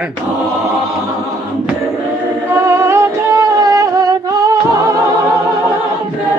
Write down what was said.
Amen.